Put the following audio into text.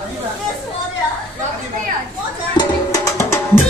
Yes, মজা। মজা।